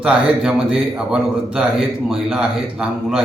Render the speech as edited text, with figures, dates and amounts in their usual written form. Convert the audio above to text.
आहेत, ज्यामध्ये आबालवृद्ध आहेत, महिला आहेत, लहान मुलं.